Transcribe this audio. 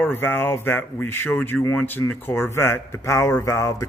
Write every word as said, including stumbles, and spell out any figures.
Valve that we showed you once in the Corvette, the power valve, the